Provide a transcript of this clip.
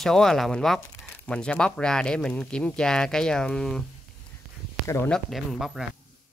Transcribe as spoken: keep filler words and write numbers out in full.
Số là mình bóc, mình sẽ bóc ra để mình kiểm tra cái cái độ nứt để mình bóc ra.